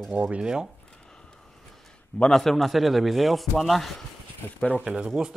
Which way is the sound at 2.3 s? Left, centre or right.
Centre.